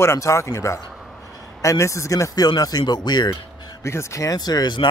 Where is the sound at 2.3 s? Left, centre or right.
Left.